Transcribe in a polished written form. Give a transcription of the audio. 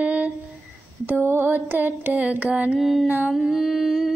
දෝතට ගන්නම්.